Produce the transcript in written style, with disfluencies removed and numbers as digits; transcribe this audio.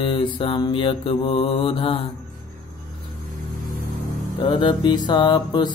सम्यक बोधा। तदपि शाप।